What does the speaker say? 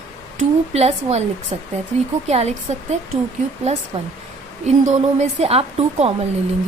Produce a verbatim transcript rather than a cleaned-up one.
Two plus one लिख सकते हैं। थ्री को क्या लिख सकते हैं, to cube plus one. इन दोनों में से आप टू कॉमन ले लेंगे।